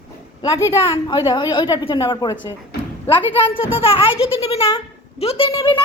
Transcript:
লাঠি টান, ওই দেখ, ওইটার পিছনে আবার পড়েছে। লাঠি টানছে দাদা। আয়, জুতি নিবি না, জুতি নিবি না।